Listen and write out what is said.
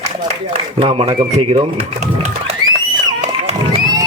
நாம் வணக்கம் செய்கிறோம்.